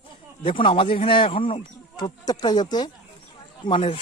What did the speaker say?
দেখুন, আমাদের এখানে এখন প্রত্যেকটা ইয়েতে মানে।